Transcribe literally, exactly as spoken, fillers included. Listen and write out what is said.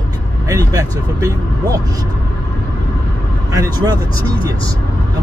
Any better for being washed. And it's rather tedious. And